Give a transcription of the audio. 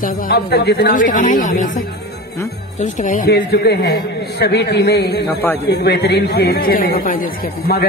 अब तक जितना भी खेल चुके हैं सभी टीमें एक बेहतरीन खेल खेले, मगर।